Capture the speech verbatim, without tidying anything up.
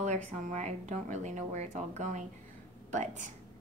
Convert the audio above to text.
Somewhere. I don't really know where it's all going, but.